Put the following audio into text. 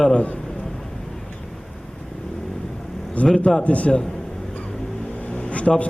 Раз звертатися в штаб.